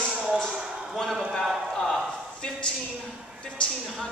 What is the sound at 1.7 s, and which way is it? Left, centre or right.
Speech, centre.